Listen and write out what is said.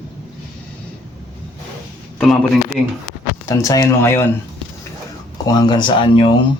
Ito mga butingting, tansayin mo ngayon kung hanggang saan yung